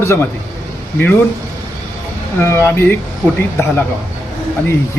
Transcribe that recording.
जमाती मिळून आम्ही 1 कोटी 10 लाख आहोत आणि.